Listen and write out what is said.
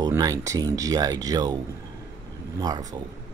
19 G.I. Joe Marvel.